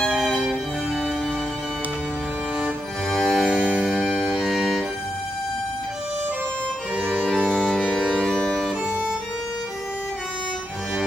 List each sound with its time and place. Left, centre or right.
3.1 s music: centre
4.1 s music: centre
4.5 s music: centre
8.2 s music: centre